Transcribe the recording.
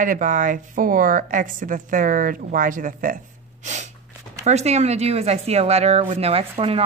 Divided by 4x to the third, y to the fifth. First thing I'm going to do is I see a letter with no exponent.